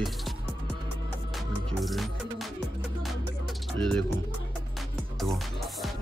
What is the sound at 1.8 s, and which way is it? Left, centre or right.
Music, centre.